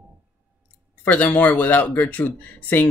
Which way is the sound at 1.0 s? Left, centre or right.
Left.